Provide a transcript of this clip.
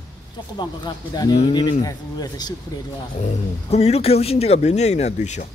조그만 거 갖고 다녀. 엘리베이터에서 위에서 실풀해 좋아. 그럼 이렇게 하신 지가 몇 년이나 되셔?